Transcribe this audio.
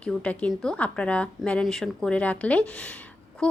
কিন্তু আপনারা ম্যারিনেশন করে রাখলে খুব।